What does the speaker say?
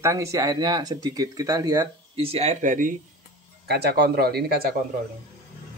Kita ngisi airnya sedikit. Kita lihat isi air dari kaca kontrol. Ini kaca kontrol nih.